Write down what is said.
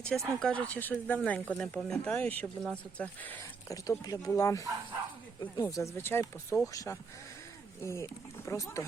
Чесно кажучи, щось давненько не пам'ятаю, щоб у нас оця картопля була, ну, зазвичай посохша і просто.